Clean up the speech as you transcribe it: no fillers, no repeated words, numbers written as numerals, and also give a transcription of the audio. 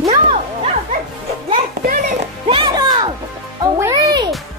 No, let's do this battle! Oh, wait.